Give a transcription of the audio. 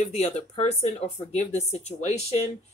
The other person or forgive the situation.